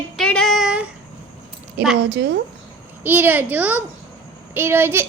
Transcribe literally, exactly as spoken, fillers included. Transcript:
ఈరోజు ఈరోజు ఈరోజు.